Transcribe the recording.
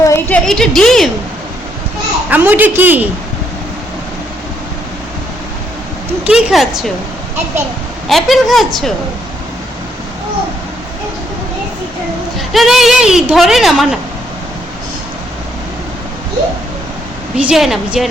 এটা এটা ডিম। আম্মু, এটা কি? তুমি কি খাচ্ছ? অ্যাপেল। অ্যাপেল খাচ্ছ? না না, এই ধরে না, মানা, ভিজায় না, ভিজায়।